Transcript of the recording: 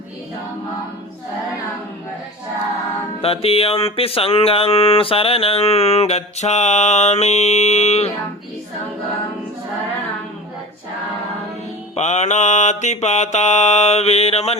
Tatiyampi saṅghaṃ saraṇaṃ gacchāmi. Pāṇātipātā veramaṇī.